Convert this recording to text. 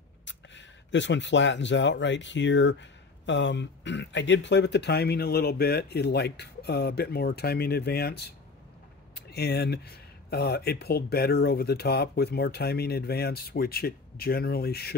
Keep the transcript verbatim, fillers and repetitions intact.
This one flattens out right here. Um, I did play with the timing a little bit. It liked a bit more timing advance, and uh, it pulled better over the top with more timing advanced, which it generally should.